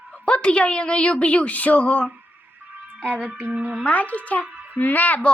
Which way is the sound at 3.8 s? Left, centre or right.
Left.